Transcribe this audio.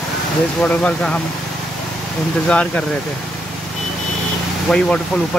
जिस वाटरफॉल का हम इंतज़ार कर रहे थे वही वाटरफॉल ऊपर।